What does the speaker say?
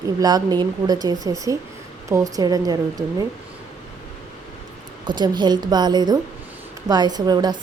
ఈ వ్లాగ్ నేను కూడా చేసేసి పోస్ట్ చేయడం జరుగుతుంది. కొంచెం హెల్త్ బాగాలేదు, వాయిస్ కూడా.